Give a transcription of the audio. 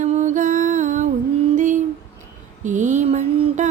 ఉంది. ఈ మంట.